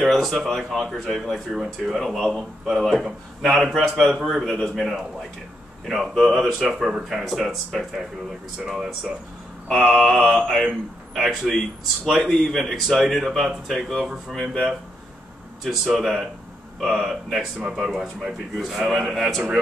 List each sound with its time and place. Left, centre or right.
0.0 s speech: centre
4.6 s a man's voice: centre
5.9 s speech: centre
9.8 s speech: centre
14.3 s a man's voice: centre
15.6 s speech: centre